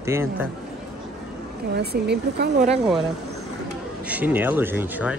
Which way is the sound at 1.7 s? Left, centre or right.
Right.